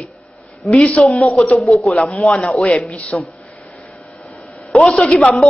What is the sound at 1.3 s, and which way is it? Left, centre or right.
Speech, left.